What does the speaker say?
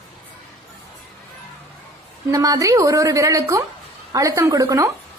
இந்த மாதிரி ஒரு ஒரு விரலுக்கும் அழுத்தம் கொடுக்கணும்.